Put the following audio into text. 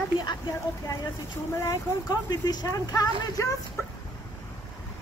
Be a hot girl up here, yuh see, through mi like how competition, call mi just.